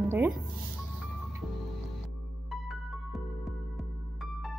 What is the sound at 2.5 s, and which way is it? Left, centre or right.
Music, centre.